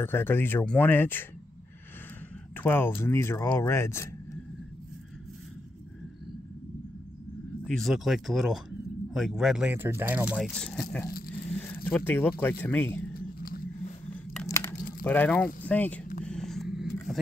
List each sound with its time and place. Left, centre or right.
0.0 s speech: centre
2.5 s speech: centre
7.6 s speech: centre
13.1 s vehicle: left
14.3 s crunch: centre
15.0 s speech: centre
16.3 s a sound: centre